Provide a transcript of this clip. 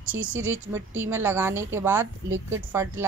अच्छी सी रिच मिट्टी में लगाने के बाद लिक्विड फर्टिलाइजर।